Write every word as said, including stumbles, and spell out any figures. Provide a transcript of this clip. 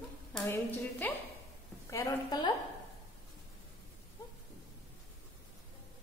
હવે એવી જ રીતે પેરોટ કલર.